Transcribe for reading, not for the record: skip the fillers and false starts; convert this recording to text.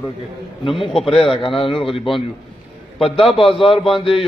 کې، نو مونږ خو پرې ده که نه، نور غریبان یو. په دا بازار باندې.